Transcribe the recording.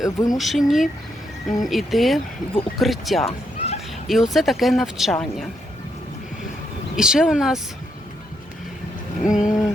Вимушені йти в укриття. І оце таке навчання. І ще у нас.